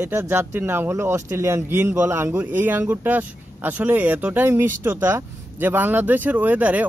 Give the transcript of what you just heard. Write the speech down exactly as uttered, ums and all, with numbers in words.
এটা জাতটির নাম হলো অস্ট্রেলিয়ান গ্রিন বল আঙ্গুর। এই আঙ্গুরটা আসলে এতটাই মিষ্টতা যে বাংলাদেশের ওয়েদারে।